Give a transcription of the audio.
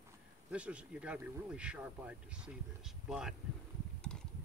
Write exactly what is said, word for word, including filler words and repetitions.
This is, you gotta be really sharp-eyed to see this, but.